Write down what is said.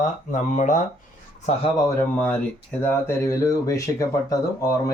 നമ്മുടെ സഹപൗരന്മാർ ഇതാ തെരുവിൽ ഉപേക്ഷിക്കപ്പെട്ടതും.